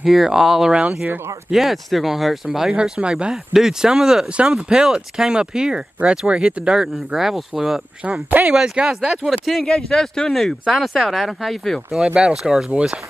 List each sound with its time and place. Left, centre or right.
0.0 s speech: centre
0.7 s speech: right
1.5 s speech: centre
2.7 s speech: centre
8.0 s speech: right
9.2 s speech: centre
12.3 s speech: centre
12.7 s speech: centre